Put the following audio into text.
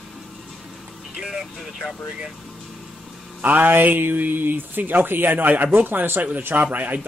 Did you get up to the chopper again? I think, okay, yeah, no, I broke line of sight with the chopper. I